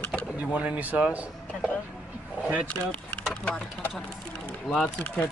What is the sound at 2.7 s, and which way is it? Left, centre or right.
Speech, left.